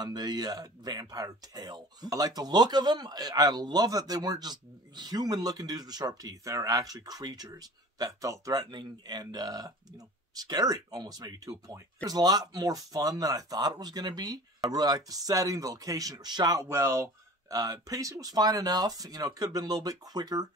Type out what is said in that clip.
On the vampire tale. I like the look of them. I love that they weren't just human-looking dudes with sharp teeth. They're actually creatures that felt threatening and, you know, scary, almost maybe to a point. It was a lot more fun than I thought it was going to be. I really liked the setting, the location. It was shot well. Pacing was fine enough. You know, it could have been a little bit quicker.